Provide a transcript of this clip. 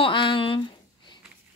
Ang